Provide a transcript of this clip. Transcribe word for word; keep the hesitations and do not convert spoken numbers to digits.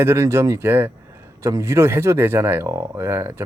애들은 좀 이렇게 좀 위로해줘야 되잖아요. 예, 좀.